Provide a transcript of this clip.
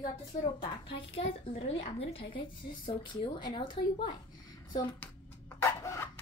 Got this little backpack, you guys. Literally, I'm gonna tell you guys, this is so cute, and I'll tell you why. So.